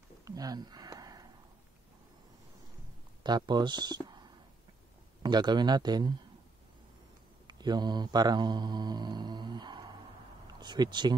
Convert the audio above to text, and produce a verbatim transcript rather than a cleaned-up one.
Yan. Tapos gagawin natin yung parang switching.